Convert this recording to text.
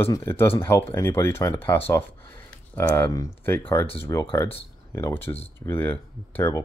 It doesn't help anybody trying to pass off fake cards as real cards, you know, which is really a terrible